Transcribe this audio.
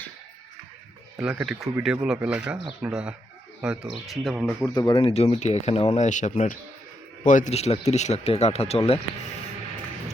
এলাকাটি খুবই ডেভেলপ এলাকা। আপনারা হয়তো চিন্তা ভাবনা করতে পারেন এই জমিটি এখানে অনায়াসে আপনার 35 লাখ 30 লাখ টাকা কাঠা চলে।